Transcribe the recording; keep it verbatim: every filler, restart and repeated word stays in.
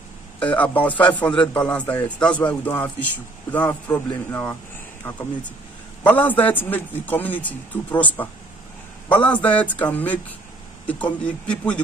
Uh, about five hundred balanced diets. That's why we don't have issue. We don't have problem in our, our community. Balanced diet make the community to prosper. Balanced diet can make the, the people in the